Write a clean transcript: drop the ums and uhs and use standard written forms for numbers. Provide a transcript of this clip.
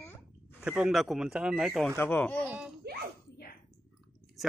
Thepung da kumun chana nai tong tabo.